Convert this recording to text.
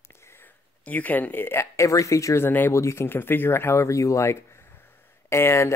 You can, every feature is enabled. You can configure it however you like. And